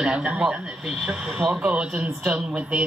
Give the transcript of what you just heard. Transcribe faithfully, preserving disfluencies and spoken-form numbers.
You know, what, what Gordon's done with the.